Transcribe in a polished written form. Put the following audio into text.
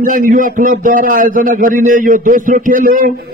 युवा क्लबद्वारा आयोजना गरिने यो दोस्रो खेल हो।